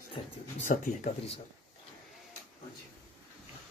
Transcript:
साथी हैं कादरी साहब। हाँ जी।